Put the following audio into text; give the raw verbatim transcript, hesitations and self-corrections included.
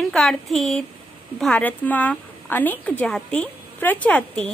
કાળથી ભારતમાં અનેક જાતિ પ્રજાતિ.